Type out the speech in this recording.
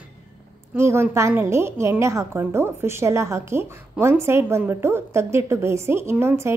ಈಗ ಒಂದು ಪ್ಯಾನಲ್ಲಿ ಎಣ್ಣೆ ಹಾಕ್ಕೊಂಡು ಫಿಶ್ ಎಲ್ಲ ಹಾಕಿ ಒಂದು ಸೈಡ್ ಬಂದುಬಿಟ್ಟು ತೆಗೆದಿಟ್ಟು ಬೇಯಿಸಿ, ಇನ್ನೊಂದು ಸೈಡ್.